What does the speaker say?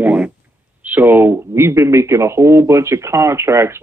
So we've been making a whole bunch of contracts.